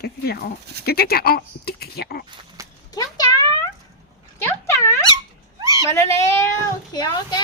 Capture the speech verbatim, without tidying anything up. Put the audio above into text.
แกอยากออกแกแกอยากออกแกแกอยากออก เขียวจ๋า เขียวจ๋า มาเร็วๆเขียวแก